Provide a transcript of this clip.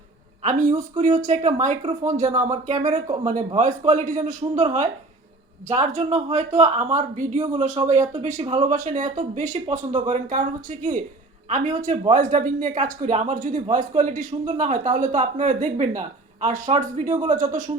আমি ইউজ করি হচ্ছে একটা মাইক্রোফোন, যেন আমার ক্যামেরা মানে ভয়েস কোয়ালিটি যেন সুন্দর হয়, যার জন্য হয়তো আমার ভিডিওগুলো সবাই এত বেশি ভালোবাসেন, এত বেশি পছন্দ করেন। কারণ হচ্ছে কি, আমি হচ্ছে ভয়েস ডাবিং নিয়ে কাজ করি। আমার যদি ভয়েস কোয়ালিটি সুন্দর না হয় তাহলে তো আপনারা দেখবেন না। আর শর্টস ভিডিওগুলো যত সুন্দর